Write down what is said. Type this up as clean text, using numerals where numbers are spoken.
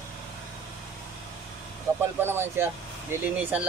Kapal pa naman siya. Lilinisan lang.